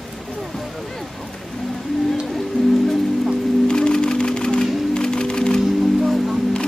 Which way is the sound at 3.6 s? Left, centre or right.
Left.